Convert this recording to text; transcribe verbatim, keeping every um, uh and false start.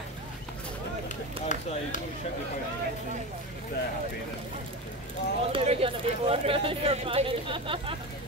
I'd say you want to check your phone and if they're happy then. You've done it before. You're fine.